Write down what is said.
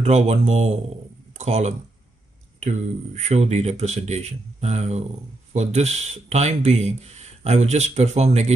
Draw one more column to show the representation. Now, for this time being, I will just perform.